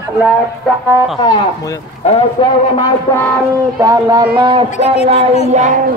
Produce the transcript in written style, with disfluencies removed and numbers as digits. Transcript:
ណាតា មួយ អសវមាសានតានាមាសនាយ៉ាង។